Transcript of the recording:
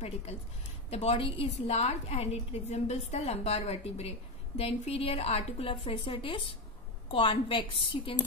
Pedicles. The body is large and it resembles the lumbar vertebrae. The inferior articular facet is convex. You can